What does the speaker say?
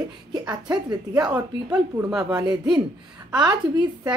कि अक्षय तृतीया और पीपल पूर्णिमा वाले दिन आज भी।